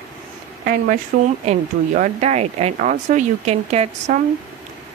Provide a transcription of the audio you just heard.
and mushroom into your diet. And also you can get some